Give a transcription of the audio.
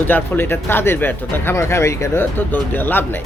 যার ফলে এটা তাদের ব্যর্থতা, খামাখা আমেরিকার তো দোষ দেওয়া লাভ নাই।